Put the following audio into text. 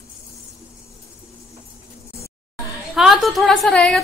हाँ तो थोड़ा सा रहेगा।